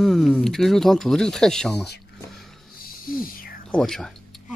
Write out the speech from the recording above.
这个肉汤煮的这个太香了，好不好吃啊？